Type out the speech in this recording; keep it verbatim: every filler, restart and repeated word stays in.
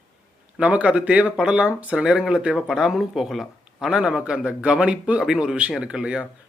நமக்கு அது தேவைப்படலாம், சில நேரங்களில் தேவைப்படாமலும் போகலாம். ஆனால் நமக்கு அந்த கவனிப்பு அப்படின்னு ஒரு விஷயம் இருக்கு இல்லையா?